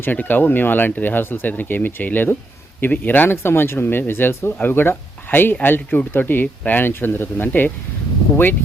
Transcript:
కావు. మేము అలాంటి రిహార్సల్స్ అయితే ఏమీ చేయలేదు. ఇవి ఇరాన్కి సంబంధించిన మిసైల్స్. అవి కూడా హై ఆల్టిట్యూడ్ తోటి ప్రయాణించడం జరుగుతుంది. అంటే కువైట్.